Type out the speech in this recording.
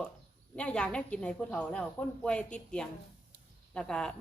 แนวอยากแนวกินให้ผู้เฒ่าแล้ว คนป่วยติดเตียง แล้วก็